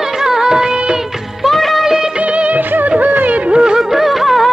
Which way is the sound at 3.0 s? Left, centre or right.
Right.